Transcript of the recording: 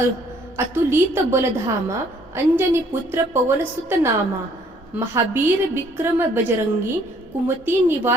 अतुलित बलधामा, अंजनी पुत्र पवन सुत नामा. महाबीर विक्रम बजरंगी, कुमती निवार.